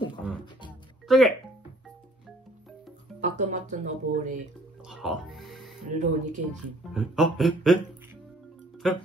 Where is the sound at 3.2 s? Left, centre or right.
Right.